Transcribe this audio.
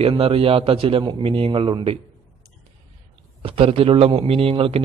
എന്നറിയാത്ത ചില മുഅ്മിനീങ്ങളുണ്ട്. അത്തരത്തിലുള്ള മുഅ്മിനീങ്ങൾക്ക്